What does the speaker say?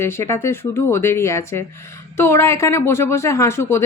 সেটাতে শুধু ওদেরই আছে। তো ওরা এখানে বসে বসে হাসুক, ওদের।